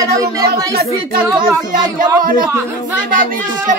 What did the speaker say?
Katika kazi yake Bwana, simamishe.